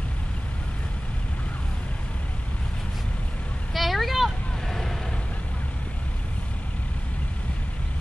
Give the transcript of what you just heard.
Okay, here we go.